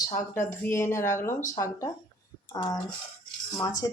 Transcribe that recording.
শাকটা ধুয়ে এনে রাখলাম শাকটা, আর মাছের।